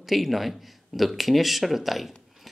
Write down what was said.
নয়, দক্ষিণেশ্বরও তাই।